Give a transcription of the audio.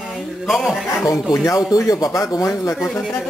¿Cómo? Con cuñado tuyo, papá, ¿cómo es la cosa?